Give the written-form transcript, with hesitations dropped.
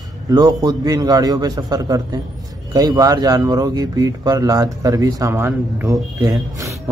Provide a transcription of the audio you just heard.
लोग खुद भी इन गाड़ियों पे सफ़र करते हैं। कई बार जानवरों की पीठ पर लाद कर भी सामान ढोते हैं।